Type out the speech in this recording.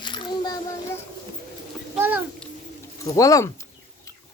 কলম। কলম।